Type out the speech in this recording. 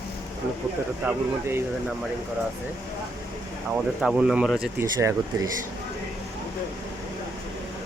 প্রত্যেকটা তাঁবুর মধ্যে এইভাবে নাম্বারিং করা আছে। আমাদের তাঁবুর নাম্বার হচ্ছে 331।